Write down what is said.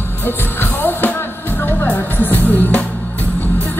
It's cold and I've nowhere to sleep.